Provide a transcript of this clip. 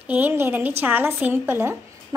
ఏం లేదండి, చాలా సింపుల్.